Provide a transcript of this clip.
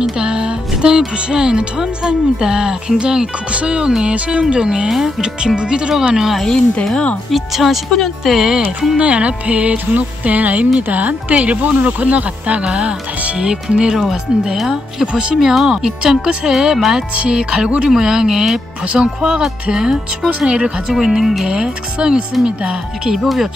그다음에 보셔야 하는 토함산입니다. 굉장히 극소형의 소형종에 이렇게 무기 들어가는 아이인데요. 2015년 때 풍라연합회에 등록된 아이입니다. 한때 일본으로 건너갔다가 다시 국내로 왔는데요. 이렇게 보시면 잎장 끝에 마치 갈고리 모양의 보성 코와 같은 추보선애를 가지고 있는 게 특성이 있습니다. 이렇게 잎업이